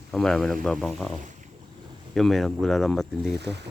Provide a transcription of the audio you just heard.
Oh, marami nagbabangka oh. Yung may naglalamat din dito.